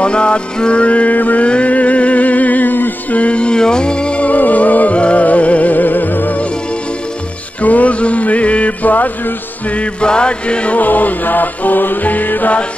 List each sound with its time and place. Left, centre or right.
0.0 s music: left
1.1 s music: left
1.4 s music: left
3.2 s music: left
4.3 s music: left
7.6 s mantra: left
9.7 s music: left
10.8 s music: left